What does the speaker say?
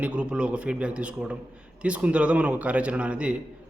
గ్రూపుల్లో ఒక ఫీడ్బ్యాక్ తీసుకోవడం, తీసుకున్న తర్వాత మనం ఒక కార్యాచరణ అనేది.